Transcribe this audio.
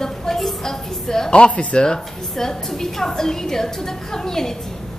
The police officer to become a leader to the community.